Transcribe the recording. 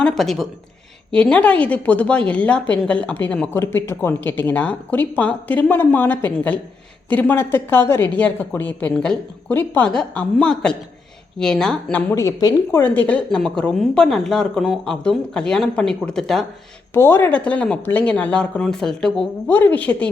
பதிவு. என்னடா இது பொதுவாக எல்லா பெண்கள் அப்படின்னு நம்ம குறிப்பிட்டிருக்கோம்னு கேட்டிங்கன்னா, குறிப்பாக திருமணமான பெண்கள், திருமணத்துக்காக ரெடியாக இருக்கக்கூடிய பெண்கள், குறிப்பாக அம்மாக்கள். ஏன்னா நம்முடைய பெண் குழந்தைகள் நமக்கு ரொம்ப நல்லா இருக்கணும், அதுவும் கல்யாணம் பண்ணி கொடுத்துட்டா போகிற இடத்துல நம்ம பிள்ளைங்க நல்லா இருக்கணும்னு சொல்லிட்டு ஒவ்வொரு விஷயத்தையும்.